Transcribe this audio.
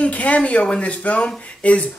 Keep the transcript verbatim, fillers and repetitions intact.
Cameo in this film is